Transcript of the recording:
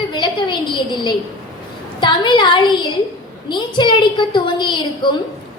விளக்க வேண்டியதில்லை. தமிழ் ஆழியில் நீச்சலடிக்க துவங்கியிருக்கும்.